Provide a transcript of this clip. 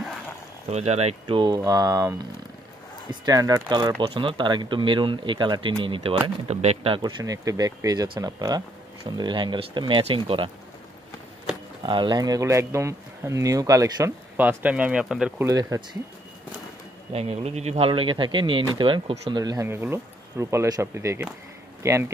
তবে যারা একটু স্ট্যান্ডার্ড কালার পছন্দ তারা কিন্তু মেরুন এই কালারটি নিয়ে নিতে পারেন। এটা ব্যাগটা আকর্ষণীয় একটা ব্যাগ পেয়ে যাচ্ছেন আপনারা, সুন্দর লেহেঙ্গার সাথে ম্যাচিং করা। আর লেহেঙ্গাগুলো একদম new collection, first time আমি আপনাদের খুলে দেখাচ্ছি। লেহেঙ্গাগুলো যদি ভালো লেগে থাকে নিয়ে নিতে পারেন, খুব সুন্দর লেহেঙ্গাগুলো রূপালয় শপটি থেকে। ক্যান.